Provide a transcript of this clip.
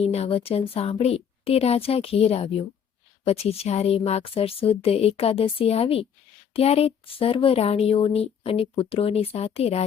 વચન સાંભળી તે રાજા ઘેર આવ્યો. પછી જ્યારે માગસર શુદ્ધ એકાદશી આવી ત્યારે સર્વ રાણીઓની અને પુત્રોની સાથે.